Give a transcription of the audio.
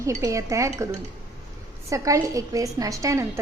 हे पेय तयार करून सकाळी एक वेळेस नाश्त्यानंतर.